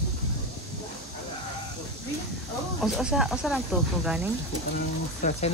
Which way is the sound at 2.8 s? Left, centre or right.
Centre.